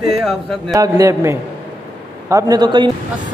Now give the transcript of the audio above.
आप सब लैब में आपने तो कहीं।